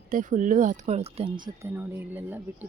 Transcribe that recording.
ಮತ್ತೆ ಫುಲ್ಲು ಹತ್ಕೊಳ್ಳುತ್ತೆ ಅನಿಸುತ್ತೆ ನೋಡಿ, ಇಲ್ಲೆಲ್ಲ ಬಿಟ್ಟಿದೆ.